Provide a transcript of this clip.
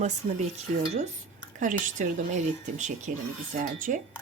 Bekliyoruz. Karıştırdım, erittim şekerimi güzelce.